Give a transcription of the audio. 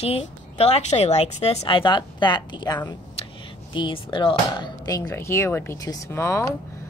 Phil actually likes this. I thought that these little things right here would be too small.